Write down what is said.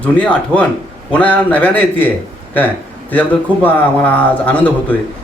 जुनी आठवण पुन्हा नव्याने येते काय, त्याच्याबद्दल खूप आम्हाला आज आनंद होतो आहे.